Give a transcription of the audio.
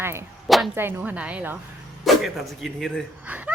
มั่นใจหนูขนาดไหนเหรอ แค่ทำ skinhead เลย.